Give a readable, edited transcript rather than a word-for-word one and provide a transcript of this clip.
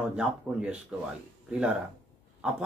జ్ఞాపకం చేసుకోవాలి ప్రియులారా.